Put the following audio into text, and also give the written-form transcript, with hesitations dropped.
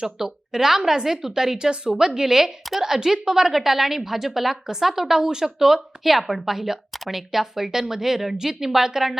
शकतो. रामराजे तुतारीच्या सोबत गेले तर अजित पवार गटाला आणि भाजपला कसा तोटा होऊ शकतो हे आपण पाहिलं. पण एकट्या फलटणमध्ये रणजित निंबाळकरांना